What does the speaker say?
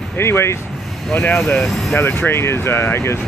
Anyways, well, now the train is, I guess,